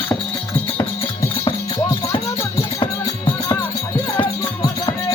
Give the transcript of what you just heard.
ஓ பாதமதிய கணவன். அடியே.